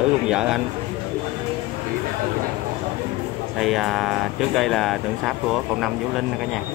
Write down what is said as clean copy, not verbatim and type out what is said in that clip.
Cùng vợ anh. Thì trước đây là tượng sáp của cậu Năm Vũ Linh nè cả nhà.